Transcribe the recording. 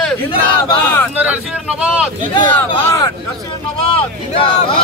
জিন্দাবাদ। নাসির নবাজ জিন্দাবাদ। নাসির নবাজ। জিন্দাবাদ।